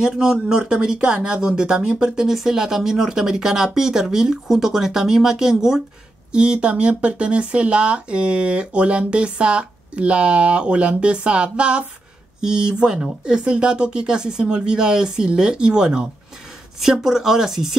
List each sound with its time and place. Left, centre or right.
0.0 s speech: centre